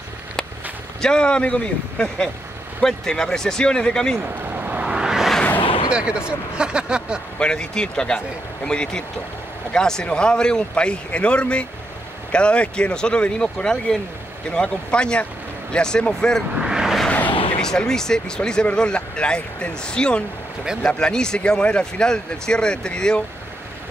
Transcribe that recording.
Ya, amigo mío, cuénteme, apreciaciones de camino. Poquita vegetación. Bueno, es distinto acá, sí. Es muy distinto. Acá se nos abre un país enorme. Cada vez que nosotros venimos con alguien que nos acompaña, le hacemos ver que visualice, perdón, la extensión, Tremendo. La planicie que vamos a ver al final del cierre de este video.